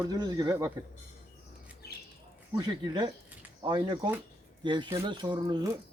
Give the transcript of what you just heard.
Gördüğünüz gibi bakın. Bu şekilde ayna kol gevşeme sorununuzu.